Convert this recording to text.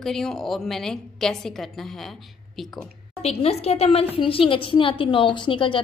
करी हूँ और मैंने कैसे करना है पीको। बिगनर्स कहते हैं हमारी फिनिशिंग अच्छी नहीं आती, नोक्स निकल जाती।